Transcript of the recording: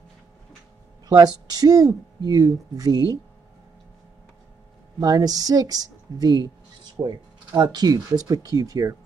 plus 2uv minus 6v squared. Cubed. Let's put cubed here.